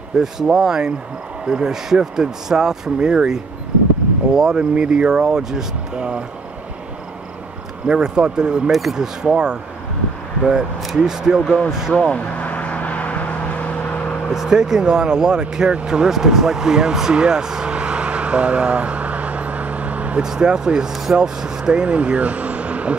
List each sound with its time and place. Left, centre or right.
0.2 s speech: centre
7.8 s speech: centre
11.9 s vehicle: left
14.3 s speech: centre; by 20.2 s right
20.2 s speech: centre